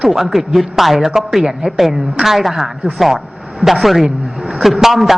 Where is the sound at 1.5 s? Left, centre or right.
Centre.